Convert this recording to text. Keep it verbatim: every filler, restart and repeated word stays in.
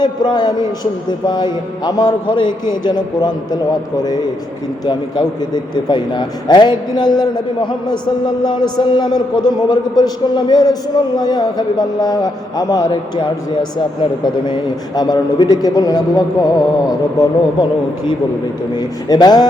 প্রায় আমি শুনতে পাই আমার ঘরে কে যেন কোরআন তেলাওয়াত করে, কিন্তু আমি কাউকে দেখতে পাই না। একদিন আল্লাহর নবী মুহাম্মদ সাল্লাল্লাহু আলাইহি সাল্লামের কদম মোবারক পেশ করলাম, ইয়া রাসূলুল্লাহ, ইয়া হাবিবাল্লাহ, আমার একটি আরজি আছে আপনার কদমে। আমার নবী ডেকে বললেন, আবু বকর, বলো বলো, কি বলবে তুমি? এবার।